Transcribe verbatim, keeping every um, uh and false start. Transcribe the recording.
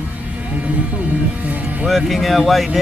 Working our way down.